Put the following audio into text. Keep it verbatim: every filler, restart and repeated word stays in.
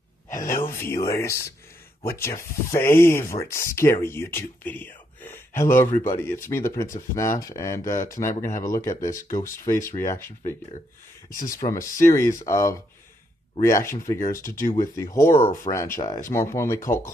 Hello, viewers. What's your favorite scary YouTube video? Hello, everybody. It's me, the Prince of F NAF, and uh, tonight we're gonna have a look at this Ghostface reaction figure. This is from a series of reaction figures to do with the horror franchise, more importantly, cult.